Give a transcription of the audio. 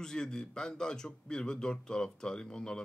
7. Ben daha çok 1 ve 4 taraftarıyım. Onlardan.